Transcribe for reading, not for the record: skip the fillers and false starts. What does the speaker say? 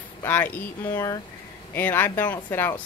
I eat more, and I balance it out.